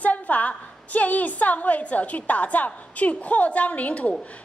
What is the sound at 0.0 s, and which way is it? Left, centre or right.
A woman's voice, left.